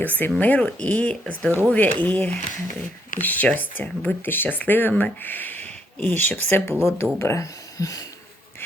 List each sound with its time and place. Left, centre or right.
0.0 s speech: left